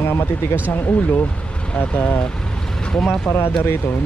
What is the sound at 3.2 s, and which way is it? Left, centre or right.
Speech, left.